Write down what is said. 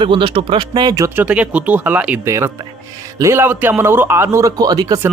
ಒಂದಷ್ಟು ಪ್ರಶ್ನೆ ಜೊತೆ ಜೊತೆಗೆ ಕುತೂಹಲ ಇದ್ದೇ ಇರುತ್ತೆ. ಲೀಲಾವತಿ ಅಮ್ಮನವರು 600ಕ್ಕೂ ಅಧಿಕ.